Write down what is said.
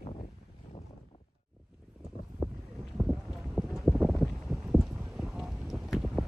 (no speech)